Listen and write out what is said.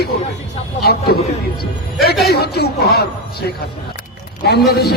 করবে? আত্মহতি দিয়েছে। এটাই হচ্ছে উপহার শেখ হাসিনা। বাংলাদেশে।